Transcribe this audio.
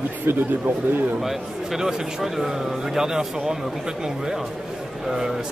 Vite fait de déborder. Ouais. Fredo a fait le choix de garder un forum complètement ouvert.